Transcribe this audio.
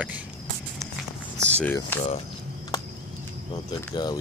Let's see if I don't think we